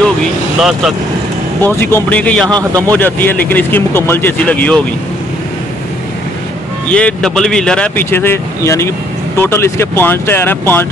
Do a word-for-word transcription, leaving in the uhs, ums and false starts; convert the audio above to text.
होगी लास्ट तक। बहुत सी कंपनी के यहाँ ख़त्म हो जाती है, लेकिन इसकी मुकम्मल चेसी लगी होगी। ये डबल व्हीलर है पीछे से, यानी कि टोटल इसके पांच टायर हैं, पांच।